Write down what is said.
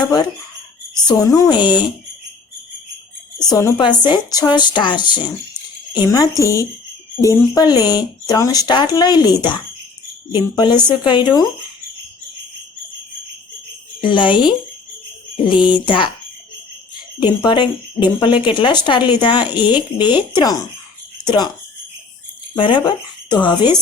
બરાબર? સોનુ પાસે છ સ્ટાર છે. એમાંથી ડિમ્પલે ત્રણ સ્ટાર લઈ લીધા. ડિમ્પલે શું કર્યું? લઈ લીધા. ડિમ્પલે કેટલા સ્ટાર લીધા? એક, બે, ત્રણ, ત્રણ, બરાબર? તો હવે.